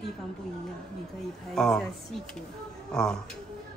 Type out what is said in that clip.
地方不一样，你可以拍一下细节。啊。